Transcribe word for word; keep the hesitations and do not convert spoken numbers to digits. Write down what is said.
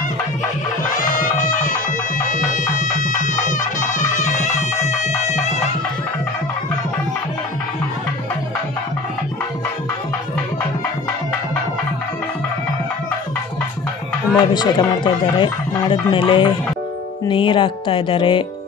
ಕುಂಭಾಭಿಷೇಕ ಮಾಡ್ತಾ ಇದ್ದಾರೆ. ಮಾಡಿದ್ಮೇಲೆ ನೀರು ಹಾಕ್ತಾ ಇದ್ದಾರೆ.